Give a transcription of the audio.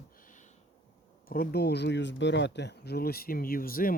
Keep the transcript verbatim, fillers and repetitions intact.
Продовжую збирати бджолосім'ї в зиму.